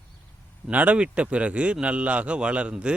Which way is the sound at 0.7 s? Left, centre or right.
Centre.